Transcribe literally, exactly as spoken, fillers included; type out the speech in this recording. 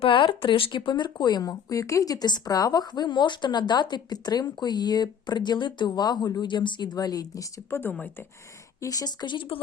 Тепер трішки поміркуємо, у яких, діти, справах ви можете надати підтримку і приділити увагу людям з інвалідністю. Подумайте. І ще скажіть, будь